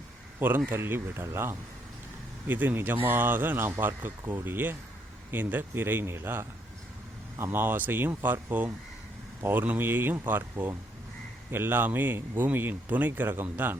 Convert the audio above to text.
புறந்தள்ளி விடலாம். இது நிஜமாக நாம் பார்க்கக்கூடிய இந்த பிறை நிலா. அமாவாசையும் பார்ப்போம், பௌர்ணமியையும் பார்ப்போம். எல்லாமே பூமியின் துணை கிரகம்தான்.